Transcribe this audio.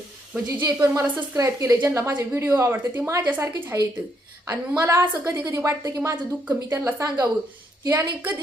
म्हणजे जे पण मला सबस्क्राईब केले, ज्यांना माझे व्हिडिओ आवडते, ते माझ्यासारखेच आहेत. आणि मला असं कधी कधी वाटतं की माझं दुःख मी त्यांना सांगावं की आणि कधी.